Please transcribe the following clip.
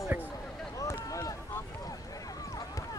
6.